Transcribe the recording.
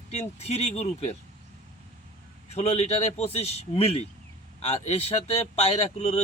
3 গ্রুপের 16 লিটারে 25 মিলি, আর এর সাথে পাইরাক্লোরো।